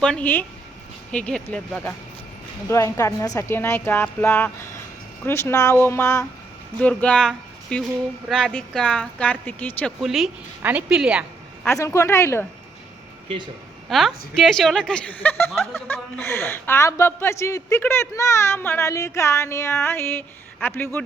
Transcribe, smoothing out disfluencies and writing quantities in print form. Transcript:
पण ही हे घेतलेत बघा ड्रॉइंग काढण्यासाठी नाही का. आपला कृष्णा, ओमा, दुर्गा, पिहू, राधिका, कार्तिकी, छकुली आणि पिल्या. अजून कोण राहिलं? केशव. हा, केशवला कश माझ्या पोरांना नको का? आ बाप्पाची तिकडे आहेत ना म्हणाली का. आणि ही आपली गुड.